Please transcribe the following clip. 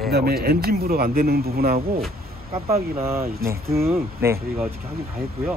그다음에 엔진 불어가 안 되는 부분하고 깜빡이나 등 저희가 어저께 확인 다 했고요.